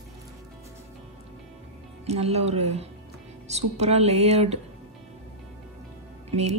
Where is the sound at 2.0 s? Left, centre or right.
Centre.